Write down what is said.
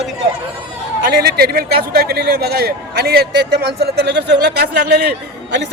तिथं. आणि यांनी ट्रीटमेंट का सुद्धा केलेली आहे बघा हे. आणि त्या माणसाला, त्या नगरसेवकाला काच लागलेली आणि.